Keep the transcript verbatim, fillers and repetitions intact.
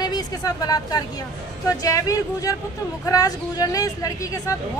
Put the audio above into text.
भी इसके साथ बलात्कार किया। तो जयवीर गुर्जर पुत्र मुखराज गुर्जर ने इस लड़की के साथ।